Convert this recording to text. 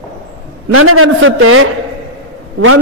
ನನಗನ್ಸುತ್ತೆ.